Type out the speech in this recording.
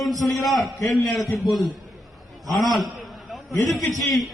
சொல்கிறார் கேள்வி நேரத்தின் போது. ஆனால் எதிர்க்கட்சி